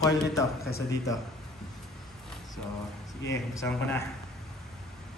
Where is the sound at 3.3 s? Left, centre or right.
Centre.